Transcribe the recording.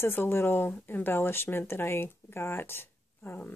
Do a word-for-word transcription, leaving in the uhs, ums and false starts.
This is a little embellishment that I got um,